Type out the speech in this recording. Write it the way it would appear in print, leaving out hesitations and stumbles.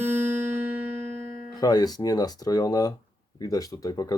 H jest nienastrojona. Widać tutaj, pokazuję.